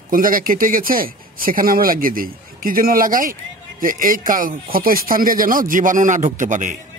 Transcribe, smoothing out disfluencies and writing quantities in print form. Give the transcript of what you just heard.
কোন জায়গায় কেটে গেছে সেখানে আমরা লাগিয়ে দিই। কি জন্য লাগাই? যে এই ক্ষতস্থান দিয়ে যেন জীবাণু না ঢুকতে পারে।